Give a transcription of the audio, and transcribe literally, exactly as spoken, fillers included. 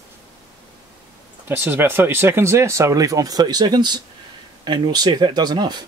That says about thirty seconds there, so we'll leave it on for thirty seconds and we'll see if that does enough.